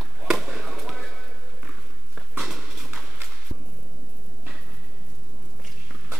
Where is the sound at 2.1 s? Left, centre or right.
Centre.